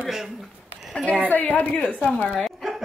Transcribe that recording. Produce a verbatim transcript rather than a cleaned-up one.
I was gonna say you had to get it somewhere, right?